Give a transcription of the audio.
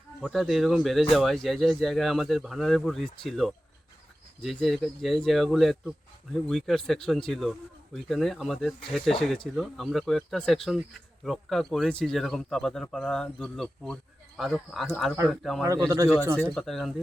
হঠাৎ এরকম বেড়ে যাওয়ায় যে যে জায়গায় আমাদের ভালনারেবল রিচ ছিল, যে যে যে জায়গাগুলো একটু উইকার সেকশন ছিল, ওইখানে আমাদের থ্রেট এসে গেছিলো। আমরা কয়েকটা সেকশন রক্ষা করেছি, যেরকম তাপাদারপাড়া, দুর্লভপুর, আরও কয়েকটা আমার আরো কতটা section SDO আছে আছে? পাথারকান্দি।